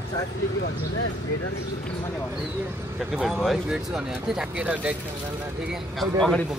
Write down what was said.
साथीले के भन्छ भने भेट न कि भने भन्दै थियो। ठ्याक्कै भेट्नु है। भेट्छु भनेको थिएँ, ठ्याक्कै यता ड्याडीसँग जानु लागेको थिएँ कि। अगाडि।